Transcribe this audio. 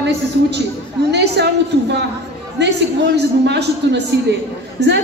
Не се случи. Но не само това. Днес си говорим за домашното насилие. Знаете